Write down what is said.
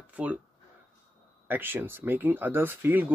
Full actions, making others feel good.